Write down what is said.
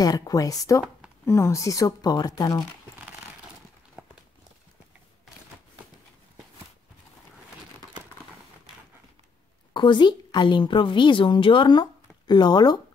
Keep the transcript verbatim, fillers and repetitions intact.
Per questo non si sopportano. Così, all'improvviso, un giorno, Lolo.